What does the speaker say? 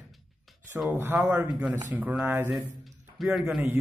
So how are we going to synchronize it? We are going to